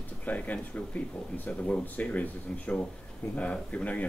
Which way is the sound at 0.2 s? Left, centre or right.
Left.